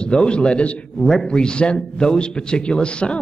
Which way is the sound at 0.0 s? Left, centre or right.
Centre.